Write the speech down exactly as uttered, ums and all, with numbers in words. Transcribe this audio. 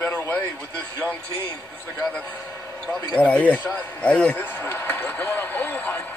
Better way with this young team. This is a guy that's probably hit the Ahí es, biggest shot in ahí es. History. They're going up. Oh my.